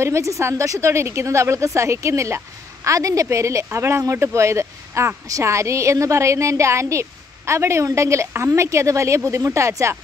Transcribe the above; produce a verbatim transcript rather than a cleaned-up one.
ഒരുമിച്ച് സന്തോഷത്തോടെ ഇരിക്കുന്നത് അവൾക്ക് സഹിക്കുന്നില്ല. അതിന്റെ പേരിൽ അവൾ അങ്ങോട്ട് പോയത്. ആ ഷാരി എന്ന് പറയുന്ന എന്റെ ആൻറ്റി അവിടെ ഉണ്ടെങ്കിൽ അമ്മയ്ക്കത് വലിയ ബുദ്ധിമുട്ടാച്ചാ.